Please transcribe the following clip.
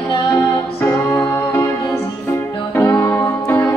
I'm so dizzy, don't know.